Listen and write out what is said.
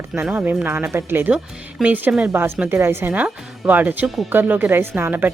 వాడుతున్నాను, అవేం నానబెట్టలేదు. మీ ఇష్టం, మీరు బాస్మతి రైస్ అయినా వాడచ్చు. కుక్కర్లోకి రైస్.